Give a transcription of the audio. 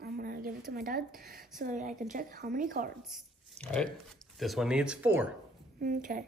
I'm gonna give it to my dad so I can check how many cards. All right, this one needs 4. Okay.